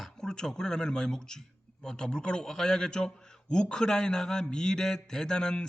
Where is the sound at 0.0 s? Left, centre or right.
Centre.